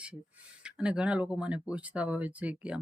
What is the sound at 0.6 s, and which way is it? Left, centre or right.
Speech, centre.